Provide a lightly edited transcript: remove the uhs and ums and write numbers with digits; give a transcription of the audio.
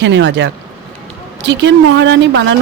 নেওয়া যাক। চিকেন মহারানি বানানো।